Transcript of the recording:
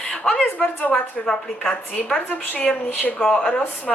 On jest bardzo łatwy w aplikacji, bardzo przyjemnie się go rozsmarowuje.